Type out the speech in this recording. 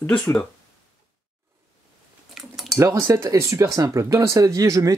de soda. La recette est super simple. Dans le saladier, je mets